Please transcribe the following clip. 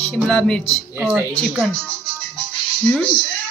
शिमला मिर्च और चिकन।